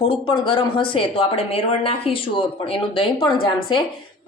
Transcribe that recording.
થોડુંક પણ ગરમ હશે તો આપણે મેરવણ નાખીશું પણ એનું દહીં પણ જામશે.